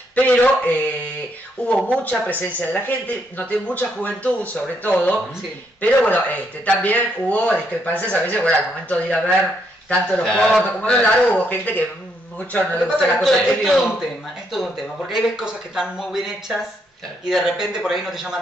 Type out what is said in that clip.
Pero hubo mucha presencia de la gente, noté mucha juventud sobre todo, pero bueno, también hubo discrepancias a veces, bueno, al momento de ir a ver tanto los cortos como los largos, hubo gente que mucho no le gustó las cosas que Es todo un tema, es todo un tema, porque ahí ves cosas que están muy bien hechas y de repente por ahí no te llama.